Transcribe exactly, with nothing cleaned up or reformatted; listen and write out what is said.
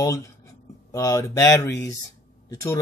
All uh, the batteries, the total.